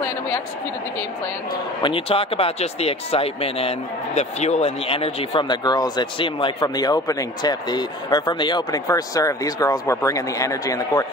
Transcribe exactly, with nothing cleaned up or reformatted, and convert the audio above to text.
Plan and we executed the game plan. When you talk about just the excitement and the fuel and the energy from the girls, it seemed like from the opening tip, the or from the opening first serve, these girls were bringing the energy in the court.